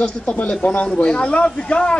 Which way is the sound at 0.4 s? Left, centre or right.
Left.